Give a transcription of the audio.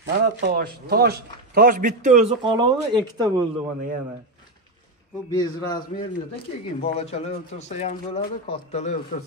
Mana tosh bitta o'zi qoladi, ikkita bo'ldi mana yana. Bu безразмерный da keyin bolachalar o'tirsa ham bo'ladi, kattalar o'tirsa.